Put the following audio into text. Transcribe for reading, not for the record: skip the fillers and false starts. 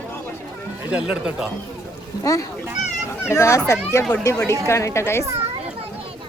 ഇതെല്ലാം എടുത്തോ. ഇതാ സദ്യ പൊടി പൊടിക്കാണ് കേട്ടോ ഗൈസ്.